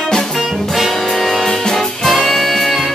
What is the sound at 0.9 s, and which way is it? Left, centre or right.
Music, centre.